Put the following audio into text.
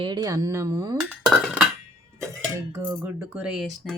వేడి అన్నము, ఎగ్ గుడ్డు కూర చేసిన.